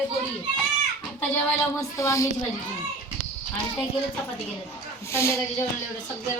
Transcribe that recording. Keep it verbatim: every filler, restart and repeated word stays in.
थोडी आहे. आता जेवायला मस्त वांग्याची भाजी केली आणि काय केलं, चपाती केलं. संध्याकाळच्या जेवणाला एवढं सगळ्या.